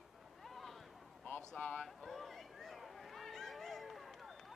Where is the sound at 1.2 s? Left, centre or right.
Left.